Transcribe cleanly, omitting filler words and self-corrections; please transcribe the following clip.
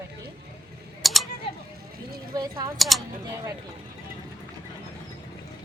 20 సంవత్సరాలు చేయబట్టి.